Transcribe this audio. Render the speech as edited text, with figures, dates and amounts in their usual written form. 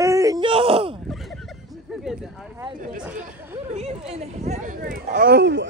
He's in heaven right now. Oh.